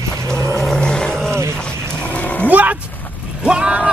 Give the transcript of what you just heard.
What?